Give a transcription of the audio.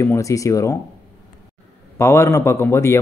3 CC வரும். பவர்னு பார்க்கும்போது.